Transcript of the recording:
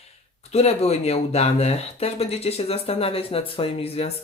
Które były nieudane. Też będziecie się zastanawiać nad swoimi związkami.